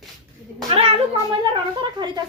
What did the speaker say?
আরে আলু কম হইলে রান্না তারা খারিতা।